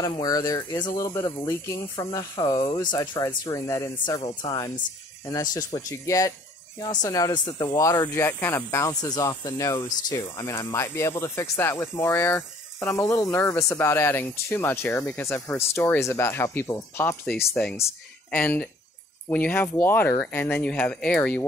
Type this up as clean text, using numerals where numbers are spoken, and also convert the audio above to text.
Where there is a little bit of leaking from the hose. I tried screwing that in several times, and that's just what you get. You also notice that the water jet kind of bounces off the nose too. I mean, I might be able to fix that with more air, but I'm a little nervous about adding too much air because I've heard stories about how people have popped these things. And when you have water and then you have air, you